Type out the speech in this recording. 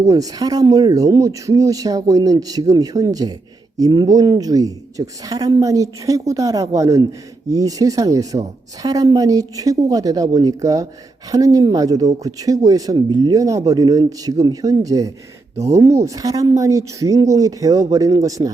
결국은 사람을 너무 중요시하고 있는 지금 현재 인본주의, 즉 사람만이 최고다라고 하는 이 세상에서 사람만이 최고가 되다 보니까 하느님마저도 그 최고에서 밀려나 버리는 지금 현재 너무 사람만이 주인공이 되어버리는 것은